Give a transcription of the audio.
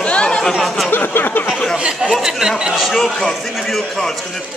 Now, what's going to happen is your card, think of your card, it's going to